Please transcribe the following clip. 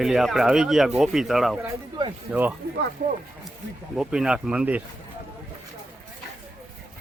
એટલે આપણે આવી ગયા ગોપી તળાવ. જો, ગોપીનાથ મંદિર.